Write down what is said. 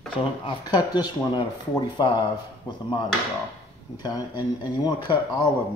So I've cut this one out of 45 with a miter saw, okay? And you want to cut all of them.